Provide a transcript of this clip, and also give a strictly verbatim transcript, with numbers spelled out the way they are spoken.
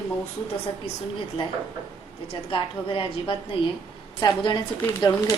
मौसूत असा किसून घेतलाय, त्याच्यात गाठ वगैरे अजिबात नाही आहे. साबुदाण्याचं पीठ दळून घेतलं.